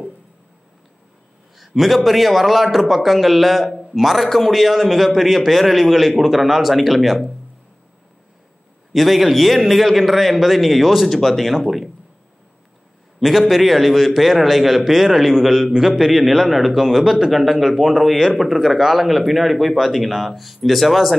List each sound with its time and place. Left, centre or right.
1.8 s a man's voice: centre
8.9 s a man's voice: centre
13.2 s a man's voice: centre